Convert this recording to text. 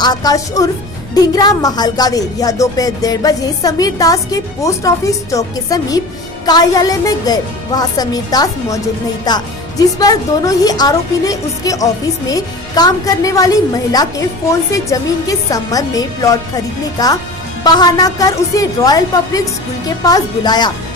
आकाश उर्फ ढिंगरा महालगावे यह दोपहर 1:30 बजे समीर दास के पोस्ट ऑफिस चौक के समीप कार्यालय में गए। वहां समीर दास मौजूद नहीं था, जिस पर दोनों ही आरोपी ने उसके ऑफिस में काम करने वाली महिला के फोन से जमीन के संबंध में प्लॉट खरीदने का बहाना कर उसे royal public school के पास बुलाया।